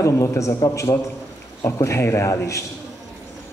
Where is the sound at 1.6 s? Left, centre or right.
Left.